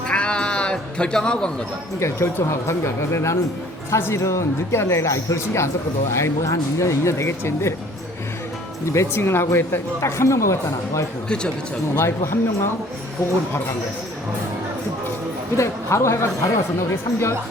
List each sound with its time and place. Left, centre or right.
0.1 s cat: centre
2.0 s speech: left
8.9 s speech: left
15.5 s speech: left